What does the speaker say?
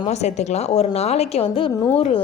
சேர்த்துக்கலாம். ஒரு நாளைக்கு வந்து 100.